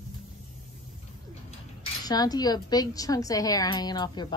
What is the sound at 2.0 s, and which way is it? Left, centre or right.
A woman's voice, centre.